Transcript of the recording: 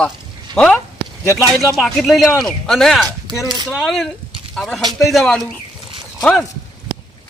હો, જેટલા એટલા પાકીટ લઈ લેવાનું અને ફેર વેચવા આવે ને આપણે હંતાઈ જવાનું. હા.